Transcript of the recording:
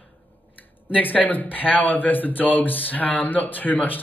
Next game was Power versus the Dogs. Not too much to